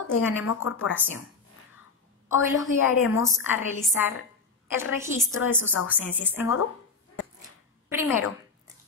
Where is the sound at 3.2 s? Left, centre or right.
Centre.